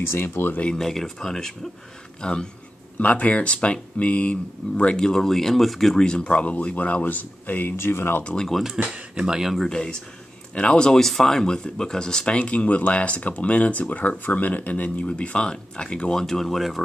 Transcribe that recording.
Example of a negative punishment. My parents spanked me regularly, and with good reason probably, when I was a juvenile delinquent in my younger days. And I was always fine with it because a spanking would last a couple minutes, it would hurt for a minute, and then you would be fine. I could go on doing whatever.